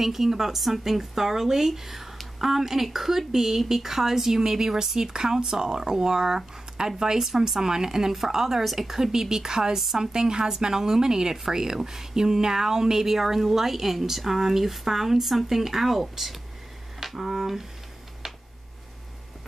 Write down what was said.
Thinking about something thoroughly. And it could be because you maybe received counsel or advice from someone. And then for others, it could be because something has been illuminated for you. You now maybe are enlightened. You found something out.